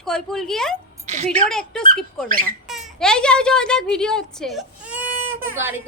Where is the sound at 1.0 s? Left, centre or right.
Right.